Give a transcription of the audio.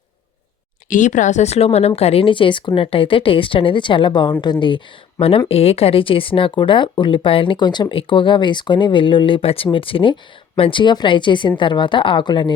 ఈ ప్రాసెస్లో మనం కర్రీని చేసుకున్నట్టయితే టేస్ట్ అనేది చాలా బాగుంటుంది. మనం ఏ కర్రీ చేసినా కూడా ఉల్లిపాయల్ని కొంచెం ఎక్కువగా వేసుకొని వెల్లుల్లి, పచ్చిమిర్చిని మంచిగా ఫ్రై చేసిన తర్వాత ఆకులని.